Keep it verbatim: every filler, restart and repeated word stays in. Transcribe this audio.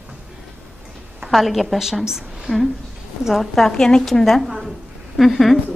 Hali gaplashamiz. Mhm. Zo'r. Так, yana kimda? Mhm.